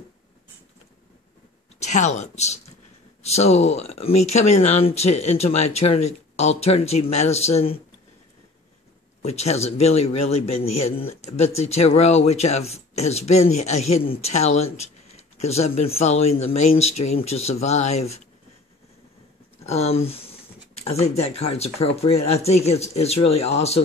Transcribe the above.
Talents. So, me coming on into my alternative medicine, which hasn't really, really been hidden, but the tarot, which has been a hidden talent, because I've been following the mainstream to survive. I think that card's appropriate. I think it's really awesome.